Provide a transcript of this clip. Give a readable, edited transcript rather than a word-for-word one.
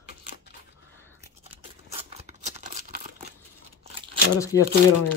Ahora es que ya estuvieron en